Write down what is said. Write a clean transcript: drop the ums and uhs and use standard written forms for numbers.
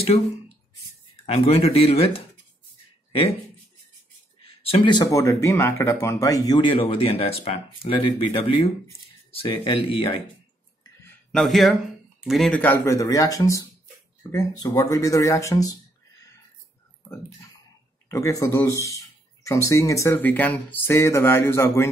2, I'm going to deal with a simply supported beam acted upon by UDL over the entire span. Let it be W, say LEI. Now here we need to calculate the reactions. Okay, so what will be the reactions? Okay, for those from seeing itself, we can say the values are going